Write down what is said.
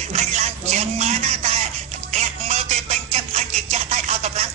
អញឡើងជាងមកណាតែគេមើលគេពេញចិត្តអញគេចាក់ដៃឲ្យកម្លាំង។